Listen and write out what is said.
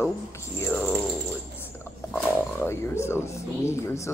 So cute. Oh, you're so sweet. You're so